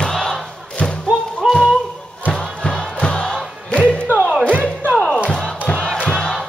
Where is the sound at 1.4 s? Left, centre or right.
Centre.